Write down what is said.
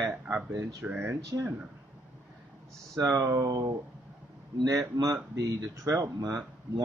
I've been transgender. So next month be the 12th month.